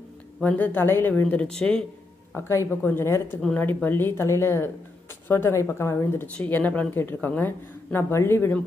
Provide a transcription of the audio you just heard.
வந்து தலையில் விழுந்துடுச்சு அக்கா. இப்போ கொஞ்சம் நேரத்துக்கு முன்னாடி பல்லி தலையில் சோத்தங்கை பக்கமாக விழுந்துடுச்சு, என்ன பலன் கேட்டிருக்காங்க. நான் பல்லி விழும்.